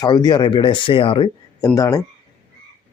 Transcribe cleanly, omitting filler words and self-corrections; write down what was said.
Saudi അറേബ്യയുടെ SAR എന്താണ്?